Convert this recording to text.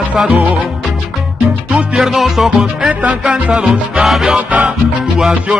Pasado. Tus tiernos ojos están cansados, gaviota, tú has llorado.